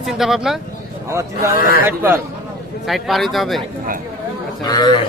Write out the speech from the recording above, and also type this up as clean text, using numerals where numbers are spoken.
চিন্তা ভাবনা? আমার চিন্তা ভাবনা 60 পার। 60 পার হইতে হবে। আচ্ছা।